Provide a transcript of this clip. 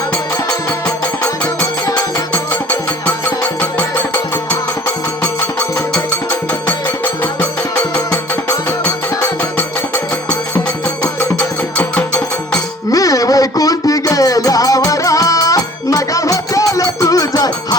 मी वैकुंठी गेल्यावर नगा होत्याल तुझ.